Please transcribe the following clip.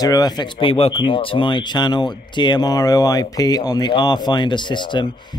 0FXB, welcome to my channel, DMR-OIP on the RFinder system.